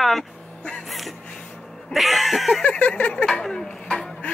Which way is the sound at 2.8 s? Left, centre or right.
Left.